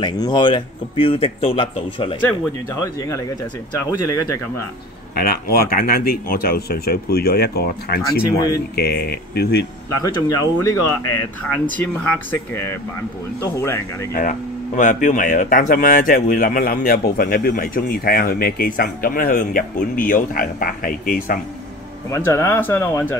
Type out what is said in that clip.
擰開咧，個錶的都甩到出嚟。即係換完就可以影下你嗰隻先，就係好似你嗰隻咁啦。係啦，我話簡單啲，我就純粹配咗一個碳纖維嘅錶圈。嗱，佢仲有呢個碳纖黑色嘅版本，都好靚㗎呢件。係啦，咁啊錶迷又擔心啦，即係會諗一諗，有部分嘅錶迷中意睇下佢咩機芯，咁咧佢用日本 Miyota 嘅8系機芯。穩陣啦，相當穩陣。